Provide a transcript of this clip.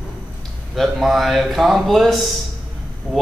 That my accomplice